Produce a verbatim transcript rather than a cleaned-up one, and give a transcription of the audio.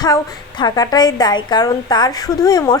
থাকাটাই দায়, কারণ তার শুধু এই।